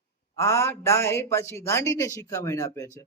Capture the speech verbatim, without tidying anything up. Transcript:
આ ડાય પાછી ગાંડીને શિખામણ આપે છે.